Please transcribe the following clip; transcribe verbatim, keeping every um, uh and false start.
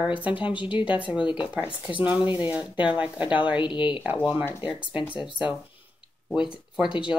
Sometimes you do, that's a really good price because normally they are, they're like a dollar eighty-eight at Walmart. They're expensive. So with fourth of July.